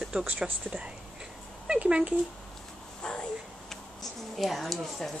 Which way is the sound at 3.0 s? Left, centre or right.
Centre.